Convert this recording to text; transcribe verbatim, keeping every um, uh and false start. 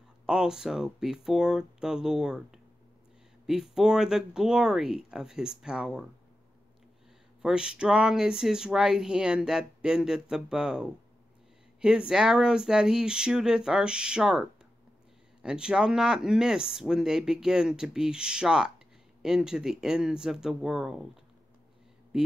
also before the Lord, before the glory of his power. For strong is his right hand that bendeth the bow. His arrows that he shooteth are sharp, and shall not miss when they begin to be shot into the ends of the world.